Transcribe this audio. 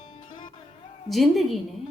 જિંદગીને.